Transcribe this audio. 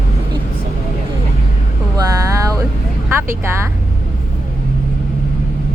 Wow. Happy ka?